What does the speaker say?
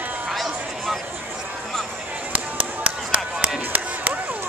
Kyle, come on. Come on. He's not going anywhere.